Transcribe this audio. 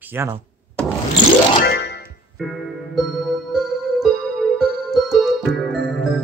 Piano.